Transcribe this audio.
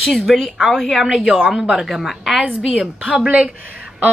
She's really out here. I'm like, yo, I'm about to get my ass beat in public.